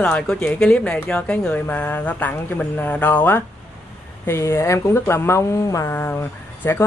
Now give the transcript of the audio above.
Lời của chị cái clip này cho cái người mà ta tặng cho mình đồ á, thì em cũng rất là mong mà sẽ có.